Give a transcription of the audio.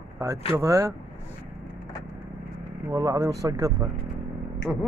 هاي تكضها؟ والله العظيم تسقطها.